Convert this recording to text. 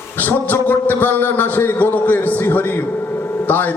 সহ্য করতে পারলেন না সেই গোলকের শ্রীহরি, তাই।